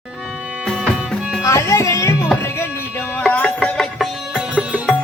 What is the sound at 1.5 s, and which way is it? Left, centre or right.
Music, left.